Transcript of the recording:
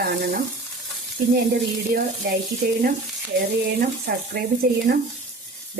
കാണണം. പിന്നെ എന്റെ വീഡിയോ ലൈക്ക് ചെയ്യണം, ഷെയർ ചെയ്യണം, സബ്സ്ക്രൈബ് ചെയ്യണം.